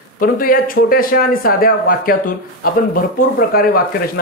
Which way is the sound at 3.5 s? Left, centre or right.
Left.